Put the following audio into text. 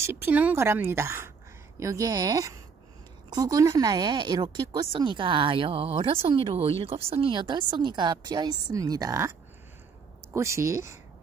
피는 거랍니다. 여기에 구근 하나에 이렇게 꽃송이가 여러 송이로 7송이 8송이가 피어 있습니다. 꽃이.